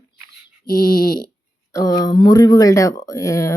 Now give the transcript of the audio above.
ഈ മുറിവുകളുടെ.